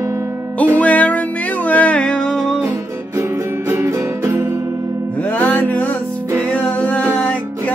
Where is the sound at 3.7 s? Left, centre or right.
Right.